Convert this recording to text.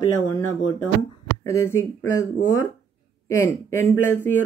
ஒன்றை போட்டோம். அடுத்து 6 plus 4 10, 10 plus 0.